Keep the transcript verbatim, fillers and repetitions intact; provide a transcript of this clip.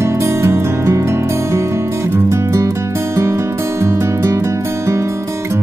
(no speech)